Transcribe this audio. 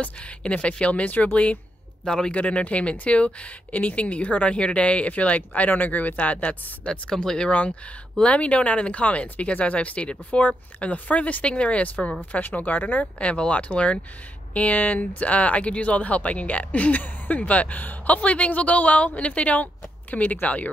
And if I fail miserably, that'll be good entertainment too. Anything that you heard on here today, if you're like, I don't agree with that, that's completely wrong, let me know down in the comments, because as I've stated before, I'm the furthest thing there is from a professional gardener. I have a lot to learn, and I could use all the help I can get. But hopefully things will go well, and if they don't, comedic value.